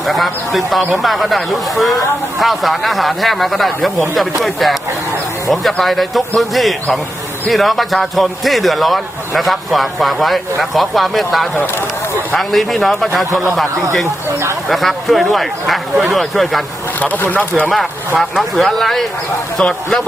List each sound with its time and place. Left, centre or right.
0.1 s speech: centre
5.8 s speech: centre
14.7 s speech: centre
17.0 s speech: left
18.2 s speech: centre